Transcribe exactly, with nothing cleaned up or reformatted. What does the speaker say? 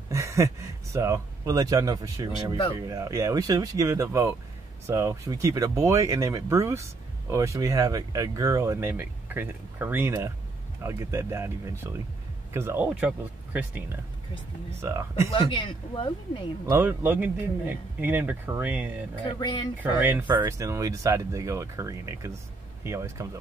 So we'll let y'all know for sure whenever we figure it out. Yeah, we should we should give it a vote. So should we keep it a boy and name it Bruce, or should we have a, a girl and name it Karina? I'll get that down eventually, because the old truck was Christina. Christina. So Logan Logan named Logan did name, he named her Corinne, right? Corinne Corinne first, and we decided to go with Karina because he always comes up.